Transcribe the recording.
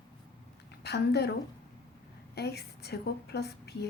반대로 x제곱 플러스 b의.